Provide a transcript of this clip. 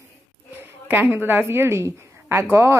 Carrinho do Davi ali. Agora,